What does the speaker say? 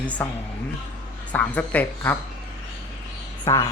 2 3 step ครับ